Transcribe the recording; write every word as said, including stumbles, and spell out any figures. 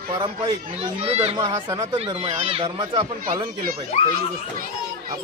पारंपरिक म्हणजे हिंदू धर्म हा सनातन धर्म आहे आणि धर्माचं आपण पालन केलं पाहिजे, पहिली गोष्ट. आपण.